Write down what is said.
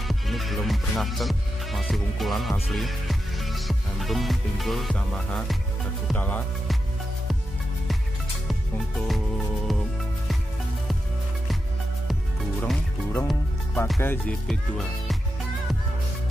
Ini belum pernah cat, masih ungkulan asli. Emblem pinggul Yamaha Garpu Tala. Untuk bureng pakai YP2.